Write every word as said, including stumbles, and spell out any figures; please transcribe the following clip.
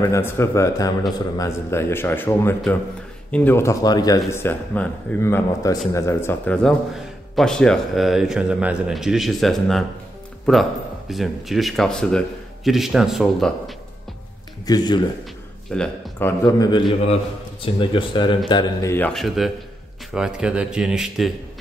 Təmirdən çıxıb və təmirdən sonra mənzildə yaşayış olmayıbdır. İndi otaqları gəzdikcə mən ümumi məlumatları sizin nəzərə çatdıracağam. Başlayaq e, ilk öncə mənzilin giriş hissəsindən. Bura bizim giriş qapısıdır. Girişdən solda güzgülü belə koridor mebeli yığılıb. İçində göstərim, dərinliyi yaxşıdır. Kifayət qədər genişdir.